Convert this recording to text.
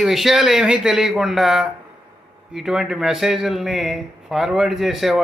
ఈ విషయాలు ఏమీ తెలియకుండా ఇటువంటి మెసేజ్ల్ని ఫార్వర్డ్ చేసే.